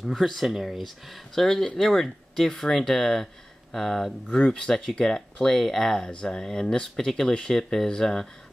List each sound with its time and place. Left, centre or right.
0.0 s speech: centre